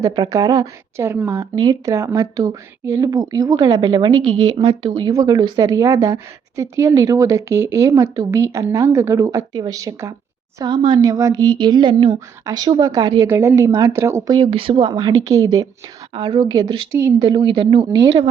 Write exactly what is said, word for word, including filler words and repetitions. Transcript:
ಪ್ರಕಾರ ಚರ್ಮ, ನೇತ್ರ ಮತ್ತು ಎಲುಬು ಇವುಗಳ ಬೆಳವಣಿಗೆಗೆ ಮತ್ತು ಇವುಗಳು ಸರಿಯಾದ ಸ್ಥಿತಿಯಲ್ಲಿರುವುದಕ್ಕೆ ಎ ಮತ್ತು ಬಿ ಅನ್ನಾಂಗಗಳು ಅತ್ಯವಶ್ಯಕ. ಸಾಮಾನ್ಯವಾಗಿ ಎಳ್ಳನ್ನು ಅಶುಭ ಕಾರ್ಯಗಳಲ್ಲಿ ಮಾತ್ರ ಉಪಯೋಗಿಸುವ ವಾಡಿಕೆ ಇದೆ. ಆರೋಗ್ಯ ದೃಷ್ಟಿಯಿಂದಲೂ ಇದನ್ನು ನೇರವಾಗಿ.